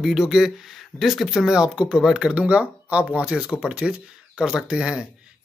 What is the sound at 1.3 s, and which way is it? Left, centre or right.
A man's voice, centre.